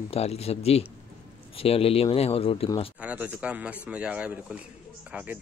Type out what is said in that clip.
दाल की सब्जी, सेव ले लिया मैंने और रोटी मस्त। खाना तो हो चुका है, मस्त मज़ा आ गया बिल्कुल खा के।